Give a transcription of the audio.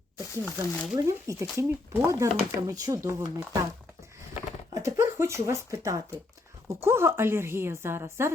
Таким замовленням і такими подарунками чудовими. Так. А тепер хочу вас питати, у кого алергія зараз? Зараз.